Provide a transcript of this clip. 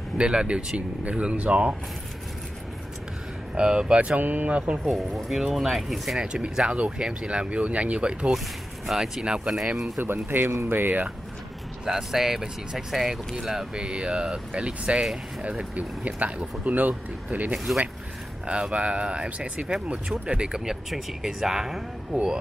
Đây là điều chỉnh cái hướng gió. Và trong khuôn khổ của video này thì xe này chuẩn bị giao rồi thì em chỉ làm video nhanh như vậy thôi. Anh chị nào cần em tư vấn thêm về giá xe, về chính sách xe cũng như là về cái lịch xe thời điểm hiện tại của Fortuner thì có thể liên hệ giúp em. Và em sẽ xin phép một chút để cập nhật cho anh chị cái giá của.